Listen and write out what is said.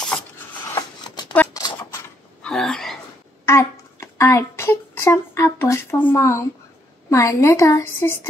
Hold on. I picked some apples for Mom. My little sister.